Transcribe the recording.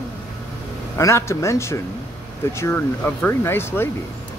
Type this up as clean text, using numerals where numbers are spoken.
And not to mention that you're a very nice lady.